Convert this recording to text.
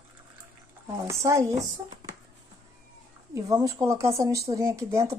Ó, é só isso. E vamos colocar essa misturinha aqui dentro.